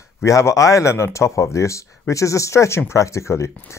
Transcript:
We have an island on top of this, which is stretching practically.